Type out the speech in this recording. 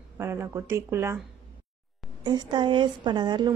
para la cutícula. Esta es para darle un